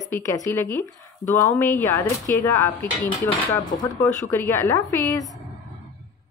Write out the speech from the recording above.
Recipe कैसी लगी। दुआओं में याद रखिएगा। आपके कीमती वक्त का बहुत बहुत शुक्रिया। अल्लाह हाफिज़।